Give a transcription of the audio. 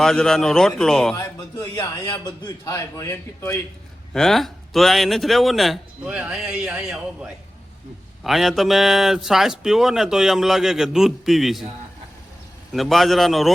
બાજરાનો રોટલો. ભાઈ, બધું અહીંયા બધું થાય, પણ એમ કે તોય. હે, તો અહીં નથી રહેવું ને? તોય અહીંયા હો ભાઈ. અહીંયા તમે છાશ પીવો ને તો એમ લાગે કે દૂધ પીવી છે ને બાજરાનો.